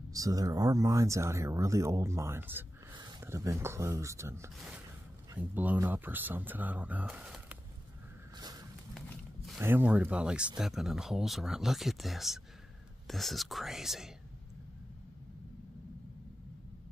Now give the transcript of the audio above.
So there are mines out here, really old mines that have been closed and like blown up or something. I don't know. I am worried about like stepping in holes around. Look at this. This is crazy.